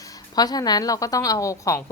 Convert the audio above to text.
เพราะฉะนั้นเราก็ต้องเอาของ